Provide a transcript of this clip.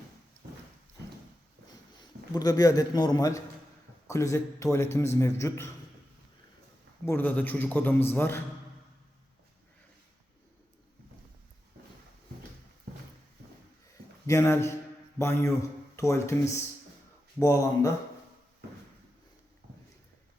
Burada bir adet normal klozet tuvaletimiz mevcut. Burada da çocuk odamız var. Genel banyo tuvaletimiz bu alanda.